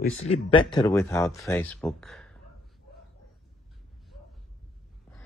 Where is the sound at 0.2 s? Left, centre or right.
Centre.